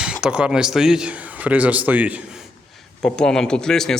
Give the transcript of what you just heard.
Токарний стоїть, фрезер стоїть. По планам тут лестница.